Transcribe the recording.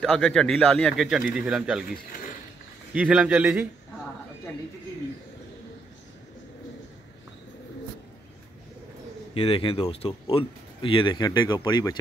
अगे झंडी ला ली, अगे झंडी की फिल्म चल गई। की फिल्म चली सी? ये देखें दोस्तों, और ये देखें अड्डे के ऊपर ही बच्चा।